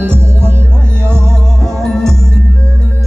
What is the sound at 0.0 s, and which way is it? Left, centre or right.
Music, right.